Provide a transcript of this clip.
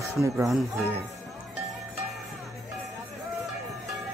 দর্শনে প্রাণ ভরে যায়।